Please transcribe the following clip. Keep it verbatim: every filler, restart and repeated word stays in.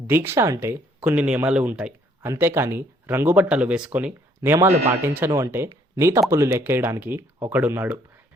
దీక్ష అంటే కొన్ని నియమాలు ఉంటాయి. అంతేకాని రంగు బట్టలు వేసుకొని నియమాలు పాటించను అంటే నీ తప్పులు లెక్కేయడానికి ఒకడున్నాడు.